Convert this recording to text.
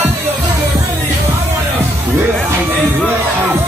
Real icy, real icy.